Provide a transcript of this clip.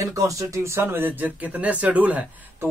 Constitution में कितने schedule हैं, तो।